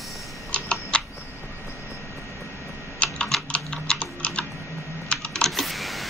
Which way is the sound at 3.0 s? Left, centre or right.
Left.